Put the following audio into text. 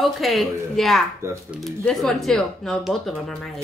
Okay, Oh, yeah. Yeah. That's the least This one too. No, both of them are my